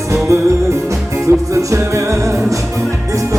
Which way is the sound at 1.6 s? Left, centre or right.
Right.